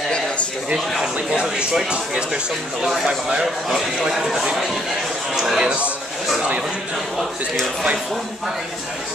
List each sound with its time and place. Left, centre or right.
1.3 s a man's voice: centre
3.6 s speech: centre
5.6 s a man's voice: right